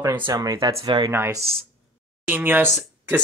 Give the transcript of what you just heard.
Opening ceremony, that's very nice. Team US.